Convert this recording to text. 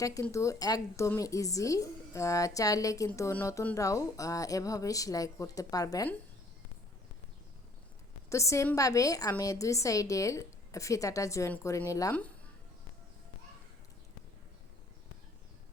এটা কিন্তু একদমই ইজি, চাইলে কিন্তু নতুনরাও এভাবে সেলাই করতে পারবেন। তো সেমভাবে আমি দুই সাইডের ফিতাটা জয়েন করে নিলাম।